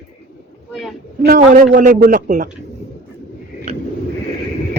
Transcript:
Kuya. Na, walay bulaklak.